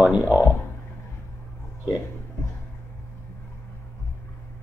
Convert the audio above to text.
นี้ออก โอเค